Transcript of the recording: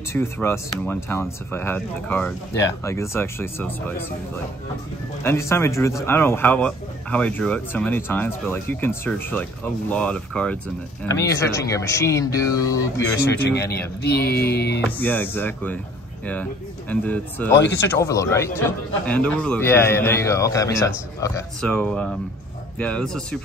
Two thrusts and one talents if I had the card. Yeah. Like, this is actually so spicy. Like, anytime I drew this, I don't know how I drew it so many times, but like you can search like a lot of cards in it. I mean, you're searching your machine dupe, you're searching any of these. Yeah, exactly. Yeah, and it's oh, you can search Overload, right? Too? And Overload. Yeah, there you go. Okay, that makes sense. Okay. So, yeah, it was a super